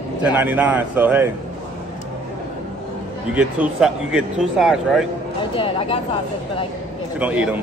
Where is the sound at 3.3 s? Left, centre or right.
Centre.